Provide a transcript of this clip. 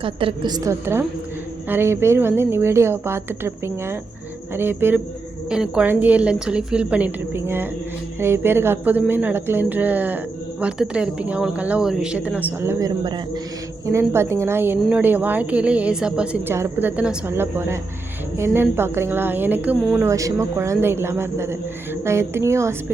கர்த்தருக்கு ஸ்தோத்திரம். நிறைய பேர் வந்து இந்த வீடியோவை பார்த்துட்ருப்பீங்க. நிறைய பேர் எனக்கு குழந்தையே இல்லைன்னு சொல்லி ஃபீல் பண்ணிகிட்ருப்பீங்க. நிறைய பேருக்கு அற்புதமே நடக்கலைன்ற வருத்தத்தில் இருப்பீங்க. அவங்களுக்கெல்லாம் ஒரு விஷயத்தை நான் சொல்ல விரும்புகிறேன். என்னென்னு பார்த்தீங்கன்னா, என்னுடைய வாழ்க்கையில் ஏசப்பா செஞ்ச அற்புதத்தை நான் சொல்ல போகிறேன். என்னென்னு பார்க்குறீங்களா? எனக்கு 3 வருஷமாக குழந்தை இல்லாமல் இருந்தது. நான் எத்தனையோ ஹாஸ்பிட்டல்.